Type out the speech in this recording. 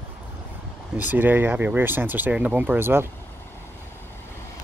You see there you have your rear sensors there in the bumper as well.